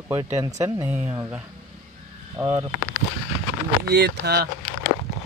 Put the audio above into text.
कोई टेंशन नहीं होगा। और ये था।